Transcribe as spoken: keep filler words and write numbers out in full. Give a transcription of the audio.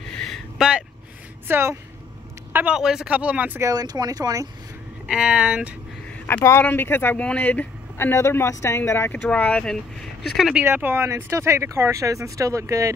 But, so, I bought Liz a couple of months ago in twenty twenty, and I bought them because I wanted another Mustang that I could drive and just kind of beat up on and still take to car shows and still look good.